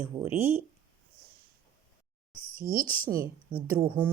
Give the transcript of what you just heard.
Снігурі. В січні в другому.